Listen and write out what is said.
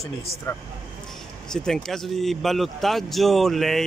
Sinistra. Siete in caso di ballottaggio, lei